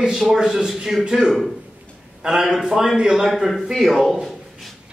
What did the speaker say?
Source is Q2, and I would find the electric field.